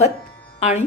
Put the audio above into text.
आणि.